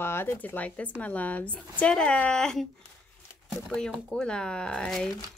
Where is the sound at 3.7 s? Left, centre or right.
Centre.